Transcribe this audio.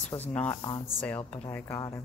This was not on sale, but I got a